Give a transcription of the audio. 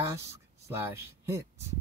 Ask slash hint.